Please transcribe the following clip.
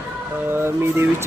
मी देवीची.